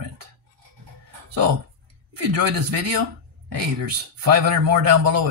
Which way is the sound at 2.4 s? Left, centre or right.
Right.